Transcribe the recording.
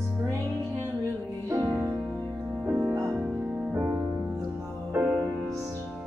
Spring can really handle up the most.